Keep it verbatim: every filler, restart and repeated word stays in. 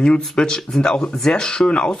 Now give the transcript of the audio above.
Nude Switch sind auch sehr schön aus.